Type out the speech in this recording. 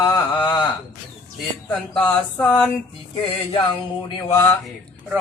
ติฏฐันตา santike yaṃ munivaravacanaṃ